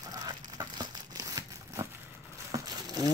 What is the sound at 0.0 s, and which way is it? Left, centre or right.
Crumpling, centre.